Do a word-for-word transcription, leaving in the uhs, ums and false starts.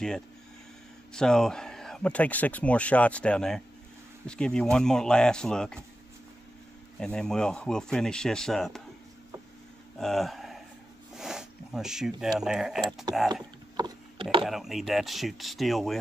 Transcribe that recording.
Yet. So I'm gonna take six more shots down there. Just give you one more last look, and then we'll we'll finish this up. Uh, I'm gonna shoot down there at that. Heck, I don't need that to shoot the steel with.